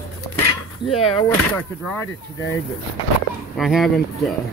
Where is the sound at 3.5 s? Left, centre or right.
Centre.